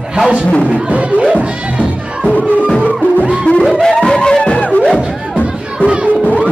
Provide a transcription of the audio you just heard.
House music.